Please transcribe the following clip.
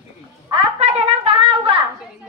आपका जन्म कहाँ हुआ?